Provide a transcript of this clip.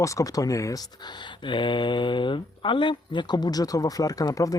Oskop to nie jest, ale jako budżetowa flarka naprawdę.